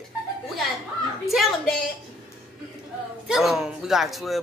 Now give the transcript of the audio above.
We got, tell them, Dad. Tell them. We got 12.